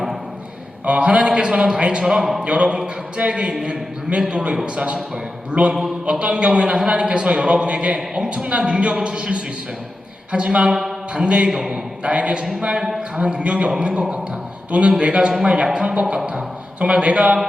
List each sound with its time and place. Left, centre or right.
0.9 s a man's voice: right
7.9 s a man's voice: centre
8.4 s a man's voice: right
10.7 s a man's voice: centre
11.1 s a man's voice: right